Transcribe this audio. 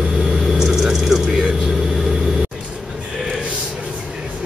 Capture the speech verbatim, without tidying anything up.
That could be it.